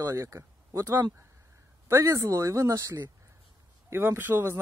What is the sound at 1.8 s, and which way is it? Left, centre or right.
Speech, right.